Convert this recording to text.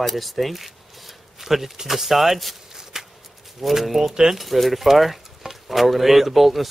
By this thing. Put it to the side. Load the bolt in. Ready to fire? All right, we're going to load the bolt in the